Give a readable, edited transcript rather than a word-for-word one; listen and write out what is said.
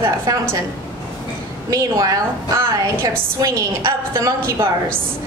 That fountain. Meanwhile, I kept swinging up the monkey bars.